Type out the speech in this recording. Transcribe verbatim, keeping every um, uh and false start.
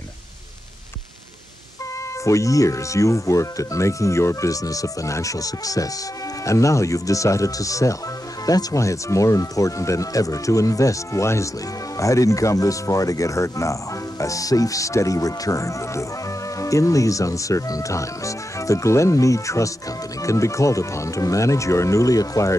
For years, you've worked at making your business a financial success, and now you've decided to sell. That's why it's more important than ever to invest wisely. I didn't come this far to get hurt now. A safe, steady return will do. In these uncertain times, the Glenmead Trust Company can be called upon to manage your newly acquired